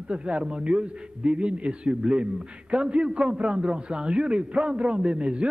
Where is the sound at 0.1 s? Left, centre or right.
Right.